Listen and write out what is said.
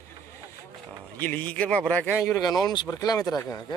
Yili 21 ekan, yurgan 61 kilometr ekan aka.